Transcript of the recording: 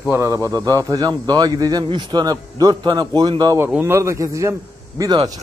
Var arabada dağıtacağım. Daha gideceğim. 3 tane 4 tane koyun daha var. Onları da keseceğim. Bir daha çıkacağım.